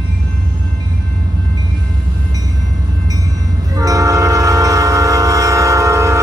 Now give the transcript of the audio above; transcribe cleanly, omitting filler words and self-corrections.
(no speech)